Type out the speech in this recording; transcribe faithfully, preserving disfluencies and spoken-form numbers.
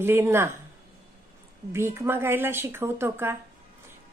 मुलींना भीक मागायला शिकवतो का?